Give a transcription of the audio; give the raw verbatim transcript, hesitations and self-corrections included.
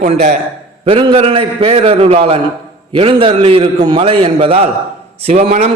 கொண்ட பெருங்கருணை பேரருளாளன் எழுந்தருளியிருக்கும் மலை என்பதால் சிவமணம்.